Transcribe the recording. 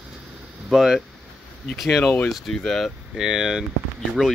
But you can't always do that, and you really